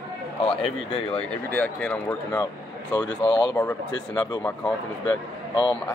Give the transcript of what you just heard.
Every day, like every day I can, I'm working out. So just all about repetition. I built my confidence back. I